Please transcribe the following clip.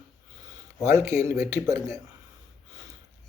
வாழ்க்கையில் வெற்றி பெறுங்க.